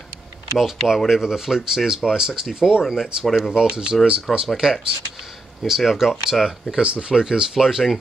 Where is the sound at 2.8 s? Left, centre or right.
Centre.